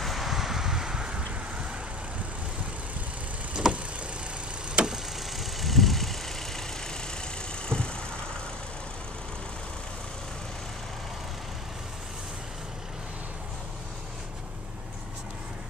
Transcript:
(no speech)